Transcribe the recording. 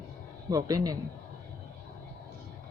บวกด้วย1